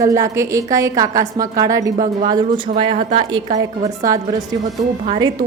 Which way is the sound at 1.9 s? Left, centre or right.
Right.